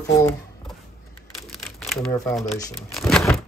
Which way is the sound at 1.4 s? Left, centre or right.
Centre.